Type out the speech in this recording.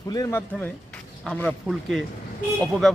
ফুলের মাধ্যমে আমরা ফুলকে অপব্যবহার।